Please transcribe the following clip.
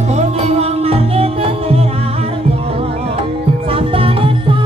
Wong margi.